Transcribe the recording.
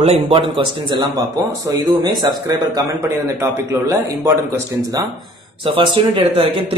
உள்ள important questions எல்லாம் பார்ப்போம். ஸோ இதுவுமே சப்ஸ்கிரைபர் கமெண்ட் பண்ணியிருந்த டாபிக்ல உள்ள இம்பார்ட்டன்ட் கொஸ்டின்ஸ் தான். So first unit எடுத்த வரைக்கும்.